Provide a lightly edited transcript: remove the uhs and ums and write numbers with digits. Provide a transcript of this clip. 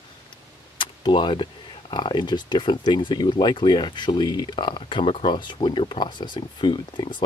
blood, and just different things that you would likely actually come across when you're processing food. Things